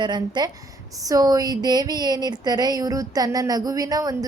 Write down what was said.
ಅಂತೆ. ಸೊ ಈ ದೇವಿ ಏನಿರ್ತಾರೆ, ಇವರು ತನ್ನ ನಗುವಿನ ಒಂದು.